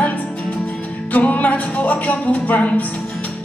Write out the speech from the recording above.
Go mad for a couple grams.